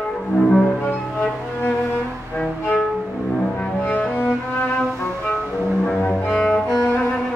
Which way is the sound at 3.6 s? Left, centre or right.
Left.